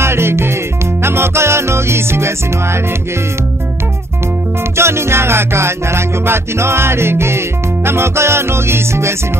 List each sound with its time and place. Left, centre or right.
0.0 s music: right
4.7 s music: right